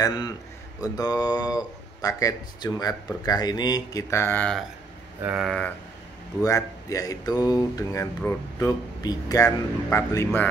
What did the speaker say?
Dan untuk paket Jumat Berkah ini kita buat yaitu dengan produk Bigan 45.